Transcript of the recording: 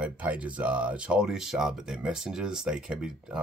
Pages are childish, but they're messengers. They can be